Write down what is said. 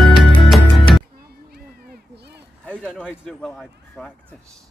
How do you know how to do it? How do I know how to do it? Well, I practice.